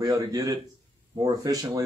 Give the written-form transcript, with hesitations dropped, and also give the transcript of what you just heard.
Be able to get it more efficiently.